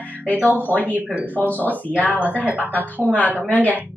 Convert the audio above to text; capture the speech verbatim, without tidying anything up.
你都可以譬如放鎖匙啊，或者係八達通啊咁樣嘅。